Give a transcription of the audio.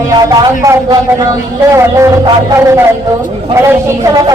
ಅದಾಗಬಾರ್ದು ಅಂತ ನಾವು ಇಲ್ಲೇ ಒಳ್ಳೆ ಒಳ್ಳೆ ಕಾರ್ಖಾನೆಗಳಾಯ್ತು, ಒಳ್ಳೆ ಶಿಕ್ಷಣ.